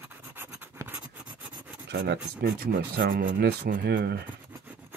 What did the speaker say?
Try not to spend too much time on this one here.